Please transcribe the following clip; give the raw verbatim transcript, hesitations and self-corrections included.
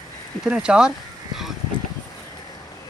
इतने चार।